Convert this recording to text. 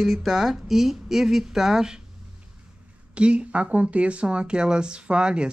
Facilitar e evitar que aconteçam aquelas falhas.